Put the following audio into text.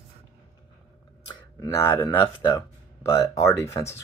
Not enough, though. But our defense is